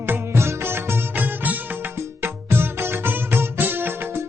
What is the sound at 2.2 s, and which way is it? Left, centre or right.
Music, right.